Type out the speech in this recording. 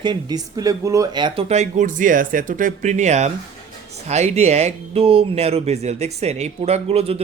ডিসপ্লেগুলো এতটাই গর্জিয়াস, এতটাই প্রিমিয়াম, সাইডে একদম ন্যারো বেজেল। দেখছেন এই প্রোডাক্টগুলো যদি